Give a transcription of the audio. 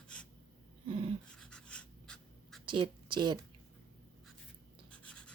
77